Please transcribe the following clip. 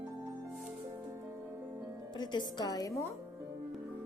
Притискаємо.